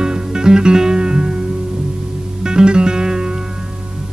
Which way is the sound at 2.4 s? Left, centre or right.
Right.